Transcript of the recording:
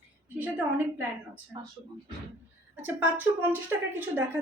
সেই সাথে অনেক প্ল্যান আছে। 550। আচ্ছা, 550 টাকার কিছু দেখা।